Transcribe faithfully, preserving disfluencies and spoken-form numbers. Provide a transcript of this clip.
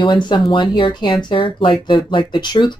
and someone here, Cancer. Like the like the truth.